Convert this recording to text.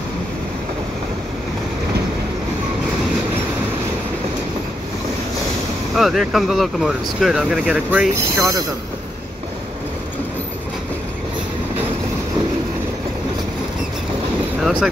Oh, there come the locomotives. Good. I'm going to get a great shot of them. It looks like